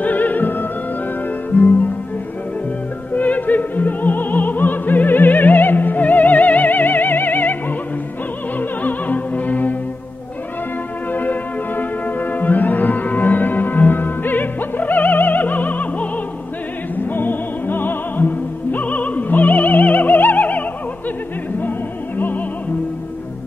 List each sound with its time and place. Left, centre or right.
0.0 s opera: left
1.5 s music: left
3.1 s opera: left
8.5 s opera: left
11.1 s music: left
17.1 s music: left